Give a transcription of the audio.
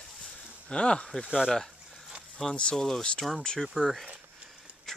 Ah, we've got a Han Solo Stormtrooper.